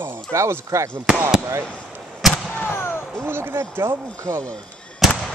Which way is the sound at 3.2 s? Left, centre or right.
Right.